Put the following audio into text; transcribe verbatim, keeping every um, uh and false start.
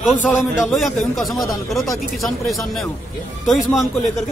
गौशाला में डालो या कहीं उनका समाधान करो ताकि किसान परेशान न हो। तो इस मांग को लेकर के।